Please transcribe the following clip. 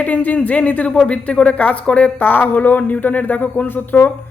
Engine যে নীতির উপর ভিত্তি করে কাজ করে তা হলো নিউটনের দেখো কোন সূত্র?